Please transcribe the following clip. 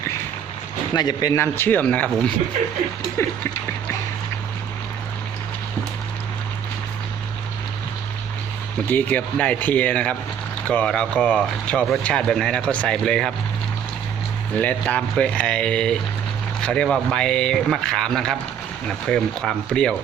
น่าจะเป็นน้ำเชื่อมนะครับผม เมื่อกี้เกือบได้ที่แล้วนะครับ ก็เราก็ชอบรสชาติแบบไหนเราก็ใส่ไปเลยครับ และตามไปไอ เขาเรียกว่าใบมะขามนะครับนะเพิ่มความเปรี้ยว